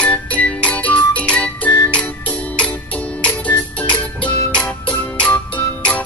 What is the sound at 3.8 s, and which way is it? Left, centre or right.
Music, centre.